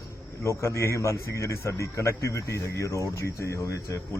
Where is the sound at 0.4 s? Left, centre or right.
Left.